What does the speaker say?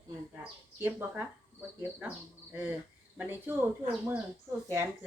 นี่ค่ะเจ็บบ่คะบ่เจ็บเนาะเออมันนี้ชูมือชูแขนขึ้น